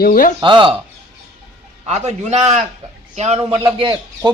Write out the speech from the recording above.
એવું એમ? હા, આ તો જૂના કહેવાનું મતલબ કે ખૂબ.